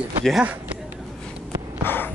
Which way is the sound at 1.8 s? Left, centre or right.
Left.